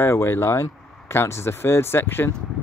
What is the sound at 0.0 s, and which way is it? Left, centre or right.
Speech, left.